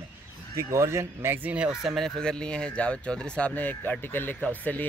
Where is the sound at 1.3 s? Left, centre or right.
Right.